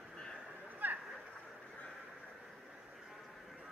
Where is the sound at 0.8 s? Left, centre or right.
Right.